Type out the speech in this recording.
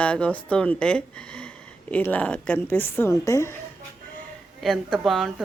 వస్తూ ఉంటే, ఇలా కనిపిస్తూ ఉంటే ఎంత బాగుంటుంది.